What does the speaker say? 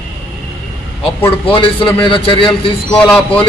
అప్పుడు పోలీసుల మీద చర్యలు తీసుకోవాలా?